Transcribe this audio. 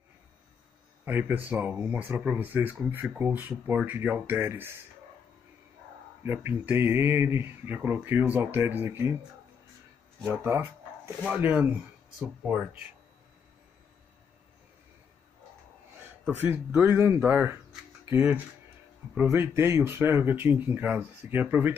Aí pessoal, vou mostrar pra vocês como ficou o suporte de halteres. Já pintei ele, já coloquei os halteres aqui. Já tá trabalhando o suporte. Eu fiz dois andar, porque aproveitei os ferros que eu tinha aqui em casa. Isso aqui é aproveitamento.